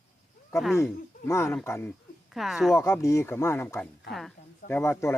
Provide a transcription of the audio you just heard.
กับมีมานำกัน ค่ะ ซัวกับดีก็มานำกัน ค่ะ แต่ว่าตัว